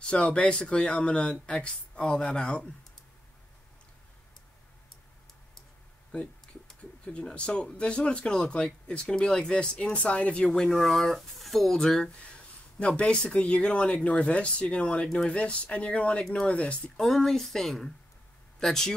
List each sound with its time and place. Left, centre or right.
0.0 s speech: centre
6.8 s speech: left
10.7 s speech: centre
12.7 s speech: left
16.9 s speech: centre